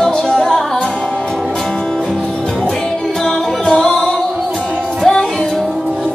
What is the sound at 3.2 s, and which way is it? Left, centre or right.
Music, centre.